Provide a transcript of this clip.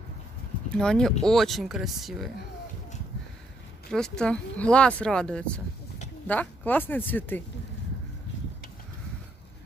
Но они очень красивые. Просто глаз радуется. Да? Классные цветы.